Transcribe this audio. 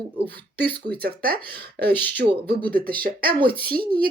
Втискується в те, що ви будете ще емоційні.